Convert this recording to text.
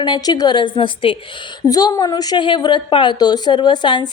करण्याची गरज नसते. जो मनुष्य हे व्रत पाळतो सर्व.